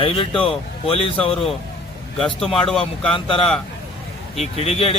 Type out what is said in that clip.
ದಯವಿಟ್ಟು ಪೊಲೀಸ್ ಅವರು ಗಸ್ತು ಮಾಡುವ ಮುಖಾಂತರ ಈ ಕಿಡಿಗೇಡಿ.